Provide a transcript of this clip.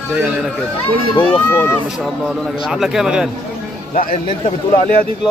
دي هنا كده جوه خالص. ما شاء الله لونها جميل. عامله كام يا غالي؟ لا اللي انت بتقول عليها دي.